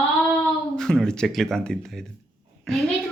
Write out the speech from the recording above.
ನೋಡಿ, ಚಕ್ಲಿ ತಾನು ತಿಂತಾ ಇದ್ದಾನೆ. ಹೆಂಗೈತೆ?